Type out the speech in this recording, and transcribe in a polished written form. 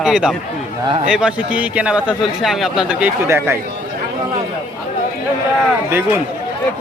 কি দাম? এই পাশে কি কেনা বেচা চলছে আমি আপনাদেরকে একটু দেখাই। বেগুন।